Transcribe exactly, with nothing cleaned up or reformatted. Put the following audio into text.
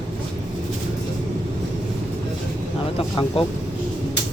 Ano itong kangkong?